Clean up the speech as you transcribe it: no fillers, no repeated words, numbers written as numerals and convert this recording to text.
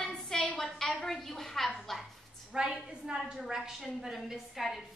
And say whatever you have left. Right is not a direction, but a misguided